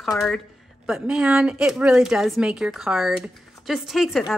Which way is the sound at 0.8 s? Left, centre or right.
Centre.